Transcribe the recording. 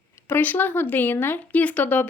Пройшла година, тісто добре.